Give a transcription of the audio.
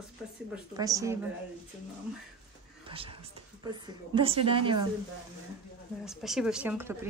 Спасибо, что Спасибо. Помогаете нам. Пожалуйста. Спасибо. До свидания вам. До свидания. Да, спасибо всем, кто пришел.